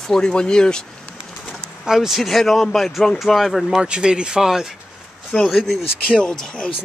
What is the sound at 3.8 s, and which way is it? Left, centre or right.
Speech, centre.